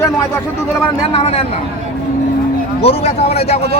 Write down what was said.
9-10 দুধ হলে নেন না, নেন না, গরু বেচা হবে না। দেখো।